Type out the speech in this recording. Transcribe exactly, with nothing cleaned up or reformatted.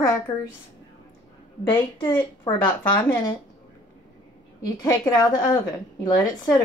Crackers, baked it for about five minutes. You take it out of the oven. You let it sit.